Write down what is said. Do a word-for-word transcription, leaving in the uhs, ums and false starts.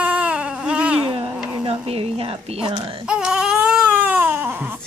Yeah, you're not very happy, huh?